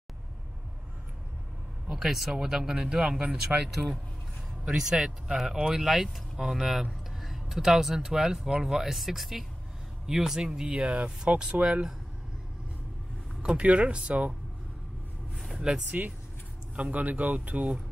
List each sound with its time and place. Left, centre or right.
1.9 s speech: centre
8.9 s speech: centre
13.4 s speech: right
15.3 s vehicle: centre
16.0 s speech: right